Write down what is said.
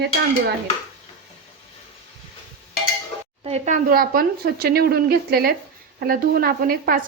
हे तांदूळ आहेत. तर हे तांदूळ आपण स्वच्छ निवडून घेतलेले आहेत. ह्याला धुवून आपण एक 5